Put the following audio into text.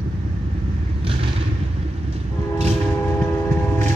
(no speech)